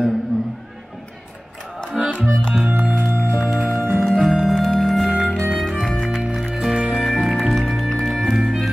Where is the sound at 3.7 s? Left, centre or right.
Right.